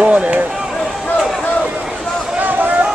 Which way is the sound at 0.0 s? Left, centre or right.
Right.